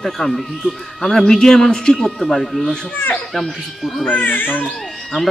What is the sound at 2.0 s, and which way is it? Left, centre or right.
Speech, centre.